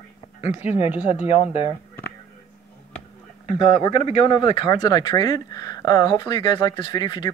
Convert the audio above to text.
Excuse me, I just had to yawn there. But we're going to be going over the cards that I traded. Hopefully you guys like this video. If you do,